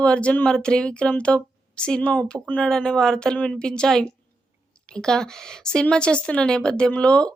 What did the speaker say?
అర్జున్ మరి త్రివిక్రమ్తో సినిమా ఒప్పుకున్నాడనే వార్తలు వినిపించాయి. ఇక సినిమా చేస్తున్న నేపథ్యంలో.